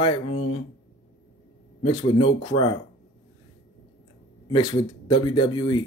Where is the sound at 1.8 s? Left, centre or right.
Left.